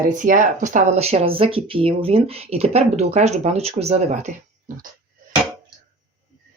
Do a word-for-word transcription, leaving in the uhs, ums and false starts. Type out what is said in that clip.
Я поставила ще раз, закипів він, і тепер буду у кожну баночку заливати. От.